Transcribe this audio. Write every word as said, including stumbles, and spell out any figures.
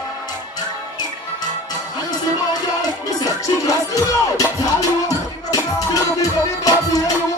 And you see my girl, me say, she just you know. Girl, you, you looking for the bad way you.